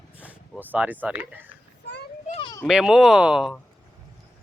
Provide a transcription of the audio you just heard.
ఓ, sorry sorry. మేము.